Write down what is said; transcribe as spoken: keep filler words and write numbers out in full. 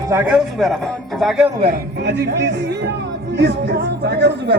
जाग्यावरच उभ्या राहा, जाग्यावर उभ्या राहा. आजी, please please please, जाग्यावरच उभ्या.